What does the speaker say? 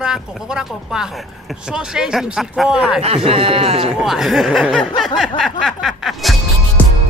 Kokorako, kokorako paho. Sausage im sikoai. Sausage im sikoai.